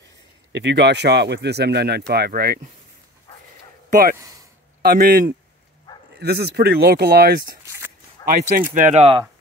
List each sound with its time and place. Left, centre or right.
0.5 s speech: right
3.9 s speech: right